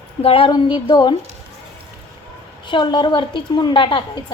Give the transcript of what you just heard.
गळा रुंदी 2, शोल्डरवरतीच मुंडा टाकायचा.